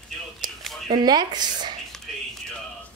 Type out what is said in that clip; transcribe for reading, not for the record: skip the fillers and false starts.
The next.